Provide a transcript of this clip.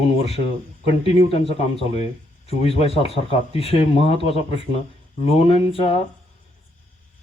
2 वर्ष कंटिन्यू त्यांचं काम चालू आहे. 24/7 सारखा अतिशय महत्त्वाचा प्रश्न लोणंदच्या.